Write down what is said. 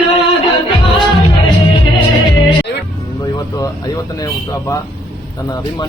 ಒಂದು ಇವತ್ತು 50ನೇ ಹುಟ್ಟುಹಬ್ಬ. ನನ್ನ ಅಭಿಮಾನಿ.